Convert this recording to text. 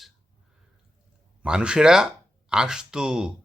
মানুষেরা আসতো।